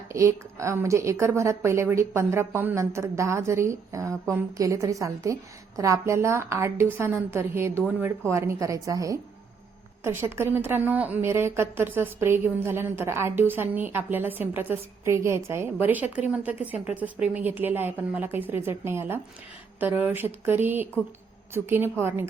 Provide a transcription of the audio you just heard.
एक म्हणजे एकरभरात पहिल्या वेळी 15 पंप, नंतर 10 जरी पंप केले तरी चालते. तर आपल्याला 8 दिवसानंतर हे 2 वेळ फवारणी करायचं आहे. तर शेतकरी मित्रांनो, मेरा 71चा स्प्रे घेऊन झाल्यानंतर 8 दिवसांनी आपल्याला सेम्प्राचा स्प्रे घ्यायचा आहे. बरेच शेतकरी म्हणतात की सेम्प्राचा स्प्रे मी घेतलेला आहे, पण मला काहीच रिझल्ट नाही आला. तर शेतकरी खूप चुकीने फवारणी.